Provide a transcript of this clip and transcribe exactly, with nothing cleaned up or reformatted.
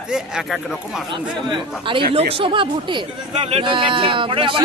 এক এক রকম আসন সমঝোতা। আর এই লোকসভা ভোটে আহ,